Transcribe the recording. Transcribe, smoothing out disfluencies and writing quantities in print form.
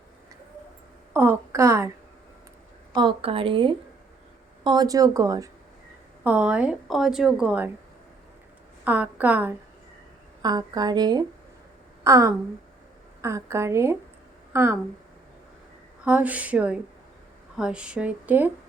অকার, অকারে অজগর, অয় অজগর। আকার, আকারে আম, আকারে আম। হস্যই, হস্যইতে।